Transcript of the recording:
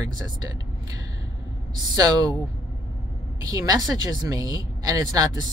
Existed. So he messages me, and it's not the